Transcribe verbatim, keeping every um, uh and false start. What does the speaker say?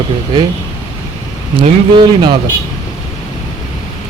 பேர் நெல்வேலிநாதர்.